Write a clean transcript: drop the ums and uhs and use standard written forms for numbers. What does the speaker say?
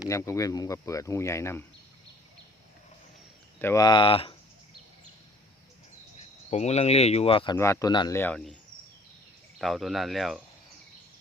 ยามกลางเว็นผมก็เปิดฮูใหญ่นำ แต่ว่า ผมกำลังเลอยู่ว่าคันว่าตัวนั้นแล้วนี่ เตาตัวนั้นแล้ว